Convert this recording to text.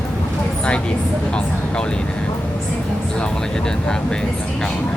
ใต้ดินของเกาหลีนะฮะ เรากำลังจะเดินทางไปเมืองเก่านะ